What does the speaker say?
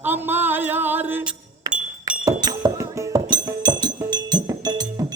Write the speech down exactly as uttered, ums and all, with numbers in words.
அம்மா யாரு?